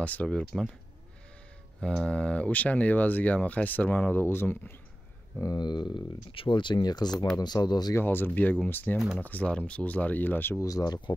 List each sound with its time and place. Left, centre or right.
0.0 s speech: centre
1.8 s speech: centre; by 4.7 s left
5.4 s speech: left
7.9 s speech: left
10.6 s speech: left